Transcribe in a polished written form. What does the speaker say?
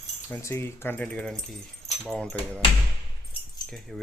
మంచి కంటెంట్ ఇవ్వడానికి బాగుంటుంది కదా. ఓకే.